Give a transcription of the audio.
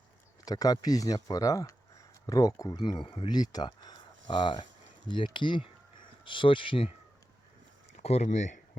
Така пізня пора року, ну, літа. А які сочні корми.